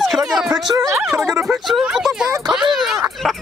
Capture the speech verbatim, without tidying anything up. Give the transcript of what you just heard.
Can I get a picture? Can I get a picture? What the fuck? Come here.